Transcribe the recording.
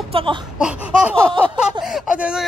깜짝아. 아, 죄송해요.